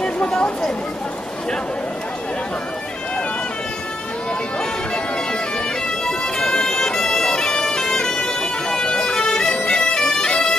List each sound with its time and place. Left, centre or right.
0.0 s a sound: centre
4.6 s music: centre
5.9 s bagpipes: centre